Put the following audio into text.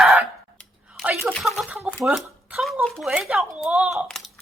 아, 이거 탄 거 보여? 탄 거 보이냐고!